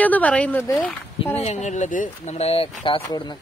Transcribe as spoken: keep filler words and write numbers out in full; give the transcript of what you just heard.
എന്ന് പറയുന്നത് ഇന്ന് ഞങ്ങളുള്ളത് നമ്മുടെ കാസർഗോഡ്.